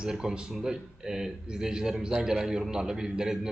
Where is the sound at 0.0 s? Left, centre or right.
Centre.